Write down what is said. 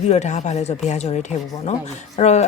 ပြီးတော့ဒါကဘာလဲဆိုဘုရားကြော်လေးထည့်ဖို့ပေါ့နော်အဲ့တော့။